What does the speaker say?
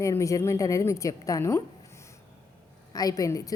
నేను మెజర్మెంట్ అనేది మీకు చెప్తాను. అయిపోయింది.